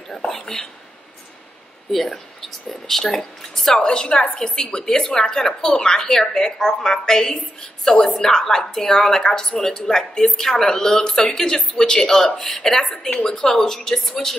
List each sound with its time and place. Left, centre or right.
0.3 s speech: centre
1.9 s a woman's voice: centre